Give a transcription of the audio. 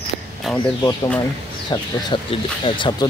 আমাদের বর্তমান ছাত্র।